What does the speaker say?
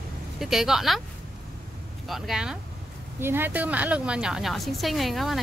Thiết kế gọn lắm, gọn gàng lắm. Nhìn 24 mã lực mà nhỏ nhỏ xinh xinh này các bạn này.